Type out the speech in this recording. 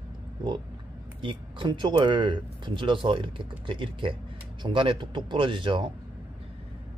이 큰 쪽을 분질러서 이렇게 중간에 뚝뚝 부러지죠.